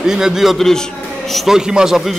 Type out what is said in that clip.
Είναι 2-3 στόχοι μας αυτή τη